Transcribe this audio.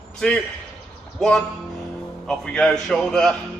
2, 1, off we go, shoulder.